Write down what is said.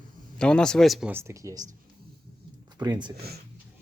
Та у нас весь пластик є. В принципі.